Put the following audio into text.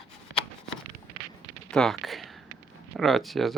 Так, рація.